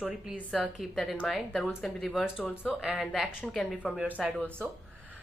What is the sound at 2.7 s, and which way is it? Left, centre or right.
Speech, right.